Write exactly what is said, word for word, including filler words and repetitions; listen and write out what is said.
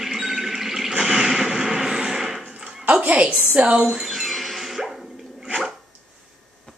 Okay, so.